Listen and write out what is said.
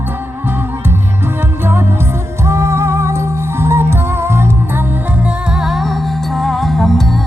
เมืองยศสุนทรแต่ก่อนนั้นละนา ก่อกำเนิ